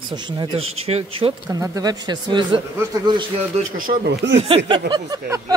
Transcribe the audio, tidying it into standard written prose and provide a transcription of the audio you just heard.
Слушай, ну это же четко, надо вообще свой... Просто говоришь, я дочка Шанова, тебя пропускаю.